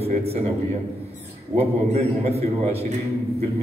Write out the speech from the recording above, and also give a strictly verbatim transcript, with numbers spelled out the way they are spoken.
سنويا، وهو ما يمثل عشرين بالمئة.